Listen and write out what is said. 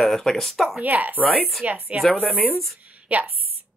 a stalk. Yes. Right? Yes. Is that what that means? Yes.